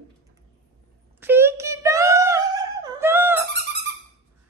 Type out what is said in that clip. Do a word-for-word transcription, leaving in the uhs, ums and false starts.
Vicky, no! No!